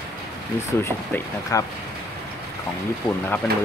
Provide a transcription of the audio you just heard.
มิซูชิตินะครับ ของญี่ปุ่นนะครับเป็นมือ